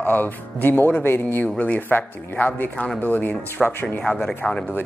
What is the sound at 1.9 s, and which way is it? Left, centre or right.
Speech, left.